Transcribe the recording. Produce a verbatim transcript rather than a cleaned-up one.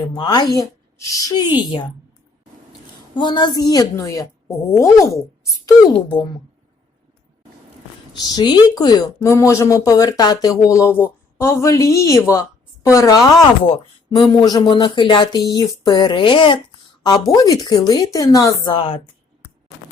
Тримає шия. Вона з'єднує голову з тулубом. Шийкою ми можемо повертати голову вліво, вправо. Ми можемо нахиляти її вперед або відхилити назад.